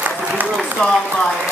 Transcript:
It's a beautiful song by